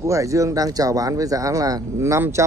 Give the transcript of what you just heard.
Cũ Hải Dương đang chào bán với giá là 500.